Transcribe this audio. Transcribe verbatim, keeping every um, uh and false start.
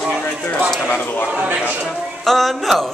Right there as you come out of the locker room at halftime? Uh, no.